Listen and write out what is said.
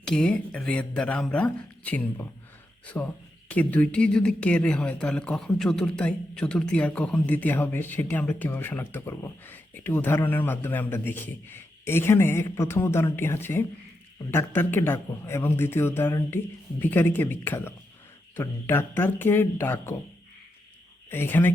কে রের দ্বারা আমরা চিনব। সো কে দুইটি যদি কে রে হয় তাহলে কখন চতুর্থী আর কখন দ্বিতীয় হবে সেটি আমরা কীভাবে শনাক্ত করব, একটি উদাহরণের মাধ্যমে আমরা দেখি। এইখানে প্রথম উদাহরণটি হচ্ছে ডাক্তারকে ডাকো এবং দ্বিতীয় উদাহরণটি ভিখারিকে ভিক্ষা দাও। তো ডাক্তারকে ডাকো, এইখানে।